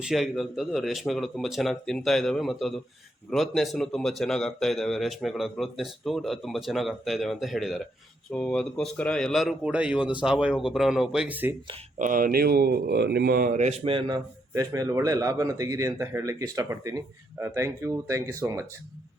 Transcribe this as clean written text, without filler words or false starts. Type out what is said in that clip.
ಖುಷಿಯಾಗಿರುವಂಥದ್ದು, ರೇಷ್ಮೆಗಳು ತುಂಬ ಚೆನ್ನಾಗಿ ತಿಂತಾ ಇದ್ದಾವೆ ಮತ್ತು ಅದು ಗ್ರೋತ್ನೆಸ್ಸನ್ನು ತುಂಬ ಚೆನ್ನಾಗಿ ಆಗ್ತಾ ಇದ್ದಾವೆ, ರೇಷ್ಮೆಗಳ ಗ್ರೋತ್ನೆಸ್ ತುಂಬ ಚೆನ್ನಾಗಿ ಆಗ್ತಾ ಇದ್ದಾವೆ ಅಂತ ಹೇಳಿದ್ದಾರೆ. ಸೊ ಅದಕ್ಕೋಸ್ಕರ ಎಲ್ಲರೂ ಕೂಡ ಈ ಒಂದು ಸಾವಯವ ಗೊಬ್ಬರವನ್ನು ಉಪಯೋಗಿಸಿ ನೀವು ನಿಮ್ಮ ರೇಷ್ಮೆಯಲ್ಲಿ ಒಳ್ಳೆಯ ಲಾಭನ ತೆಗೀರಿ ಅಂತ ಹೇಳಲಿಕ್ಕೆ ಇಷ್ಟಪಡ್ತೀನಿ. Thank you, thank you so much.